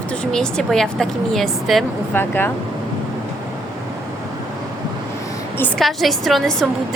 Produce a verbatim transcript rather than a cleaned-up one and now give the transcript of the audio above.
W dużym mieście, bo ja w takim jestem, uwaga. I z każdej strony są budynki.